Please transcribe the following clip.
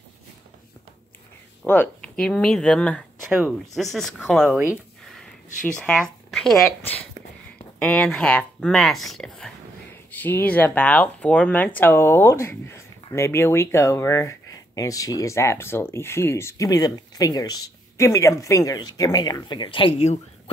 Look, give me them toes. This is Chloe. She's half pit and half mastiff. She's about 4 months old, maybe a week over, and she is absolutely huge. Give me them fingers. Give me them fingers. Give me them fingers. Hey, you.